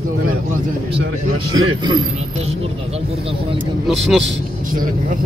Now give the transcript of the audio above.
شارك مع الشريف. نص نص. شارك مع.